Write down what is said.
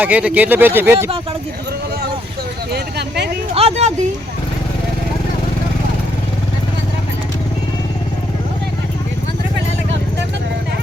కేట్ల పేరు. అది.